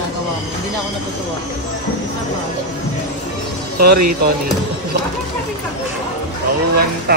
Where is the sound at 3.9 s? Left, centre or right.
Right.